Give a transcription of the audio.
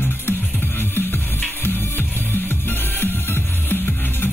(no speech)